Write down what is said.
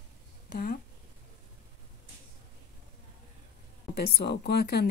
tá? Pessoal, com a caneta.